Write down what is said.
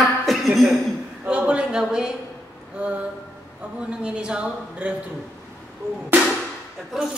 Kowe boleh gawe apa nang ngene sahur drive thru. Oh. Terus.